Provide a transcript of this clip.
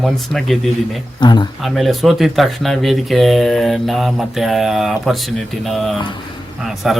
ಮನ್ಸನ್ನ ಗೆದ್ದಿದ್ದೀನಿ. ಅಣ್ಣ. ಆಮೇಲೆ ಸೋತಿದ ತಕ್ಷಣ ವೇದಿಕೆನ ಮತ್ತೆ ಆಪರ್ಚುನಿಟಿನ ಸರ್.